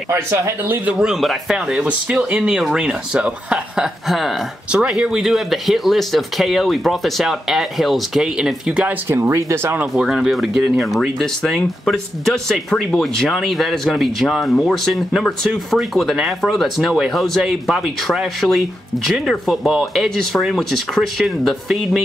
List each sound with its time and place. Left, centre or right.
0.1 s speech: right
0.8 s speech: centre
1.2 s speech: centre
1.7 s speech: centre
9.1 s speech: right
9.9 s speech: centre